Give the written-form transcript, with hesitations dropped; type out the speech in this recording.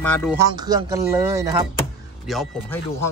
มาดูห้องเครื่องกันเลยนะครับ เดี๋ยวผมให้ดูห้อง